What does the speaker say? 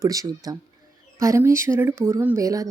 ఇప్పుడు చూద్దాం. పరమేశ్వరుడు పూర్వం వేలాది.